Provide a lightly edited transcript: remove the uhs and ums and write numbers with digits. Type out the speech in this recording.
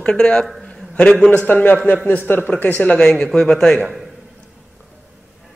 पकड़ रहे आप? हर एक गुणस्थान में अपने अपने स्तर पर कैसे लगाएंगे, कोई बताएगा?